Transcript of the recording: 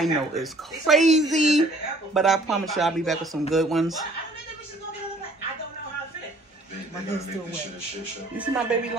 I know it's crazy, but I promise you I'll be back with some good ones. My hair's still wet. You see my baby?